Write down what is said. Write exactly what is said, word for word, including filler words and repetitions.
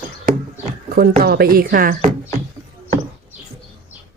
คนต่อไปอีกค่ะ